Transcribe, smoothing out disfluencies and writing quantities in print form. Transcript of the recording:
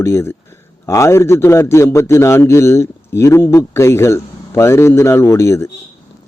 ஓடியது. 1984இல் இரும்பு கைகள் 15 நாள் ஓடியது.